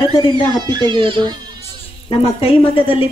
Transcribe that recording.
ಚರಕದಿಂದ ಹತ್ತಿ ತೆಗೆಯೋದು, ನಮ್ಮ ಕೈಮಗ್ಗದಲ್ಲಿ.